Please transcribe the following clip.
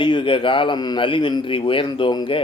கலியுக காலம் நலிவின்றி உயர்ந்தோங்க.